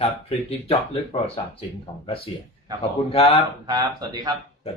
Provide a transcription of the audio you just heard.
ครับทริปที่เจาะลึกประวัติศาสตร์ศิลป์ของรัสเซีย ครับ ขอบคุณครับ ขอบคุณครับ สวัสดีครับ